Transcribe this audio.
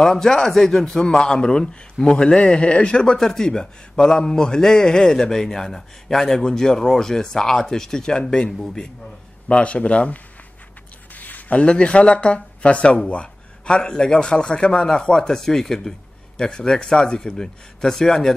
بەڵام جاء زيد ثم عمرو مهلەیە هەیە، ئەویش هەر بۆ تەرتیبە، بەڵام مهلەیە هەیە لە بەینیانە، یعنی گونجێ ڕۆژێ سەعاتێ شتێکیان بین بوو بێ. باشە برام. الذي خلق فسوى، هەر لەگەڵ خەڵقەکەمان ئاخوا تەسویەی کردوین، ڕێکسازی کردوین. تەسویان.